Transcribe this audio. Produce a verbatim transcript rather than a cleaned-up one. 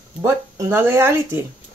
But, nan reyalite.